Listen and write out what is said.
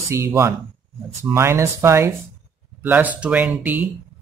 C1. That's minus 5 plus 20.